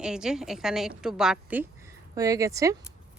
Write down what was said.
এই যে এখানে একটু বাড়তি হয়ে গেছে।